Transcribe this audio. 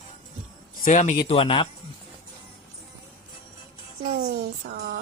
เสื้อมีกี่ตัวนับ หนึ่งสอง